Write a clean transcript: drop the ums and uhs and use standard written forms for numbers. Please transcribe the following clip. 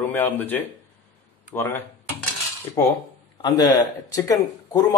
அருமையாக இருந்துச்சு. பாருங்க, இப்போ அந்த சிக்கன் குருமா.